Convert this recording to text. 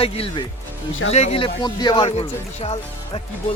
গিলবে, গিলে গিলে পোঁত দিয়ে বার করবে। বিশাল, কি বল।